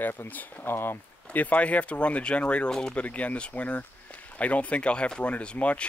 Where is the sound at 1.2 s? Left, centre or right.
Left.